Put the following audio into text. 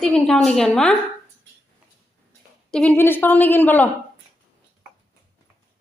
Tiffin খাওনি কেন মা? টিফিন ফিনিশ করো নি কেন বলো?